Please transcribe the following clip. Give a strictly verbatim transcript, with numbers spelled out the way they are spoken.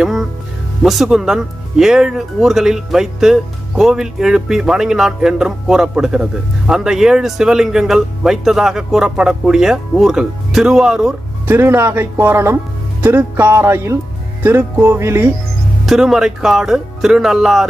முசுகுந்தன் ஏழு ஊர்களில் வைத்து கோவில் எழுப்பி வணங்கினான் என்றும் கூறப்படுகிறது. அந்த ஏழு சிவலிங்கங்கள் வைத்ததாக கூறப்படக்கூடிய ஊர்கள் திருவாரூர், திருநாகைக்கோரணம், திருக்காரையில், திருக்கோவிலி, திருமறைக்காடு, திருநள்ளாறு.